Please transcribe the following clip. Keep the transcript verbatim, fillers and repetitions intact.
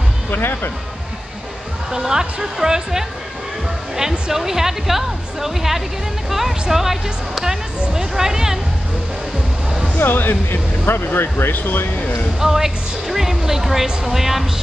What happened? The locks were frozen, and so we had to go. So we had to get in the car. So I just kind of slid right in. Well, and, and probably very gracefully. And Oh, extremely gracefully, I'm